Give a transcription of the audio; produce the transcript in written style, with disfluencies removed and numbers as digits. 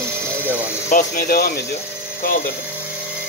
Devam ediyor. Basmaya devam ediyor. Kaldırdım.